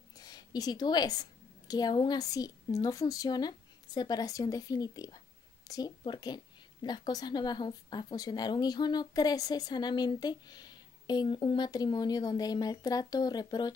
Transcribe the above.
Y si tú ves que aún así no funciona, separación definitiva, ¿sí? Porque las cosas no van a funcionar. Un hijo no crece sanamente en un matrimonio donde hay maltrato, reproche.